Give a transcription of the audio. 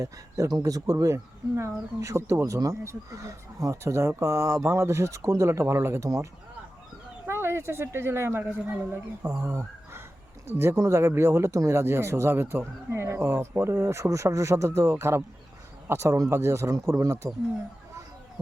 এরকম কিছু করবে? না, ওরকম কিছু। সত্যি বলছো না? হ্যাঁ, সত্যি বলছি। আচ্ছা, যাই হোক, বাংলাদেশের কোন জেলাটা ভালো লাগে তোমার? বাংলাদেশের 64 জেলায় আমার কাছে ভালো লাগে। ও, যে কোনো জায়গায় বিয়ে হলে তুমি রাজি আছো, যাবে তো? হ্যাঁ, রাজি। ও, পরে শ্বশুর শাশুড়ির সাথে তো খারাপ আচরণ, বাজে আচরণ করবে না তো? না।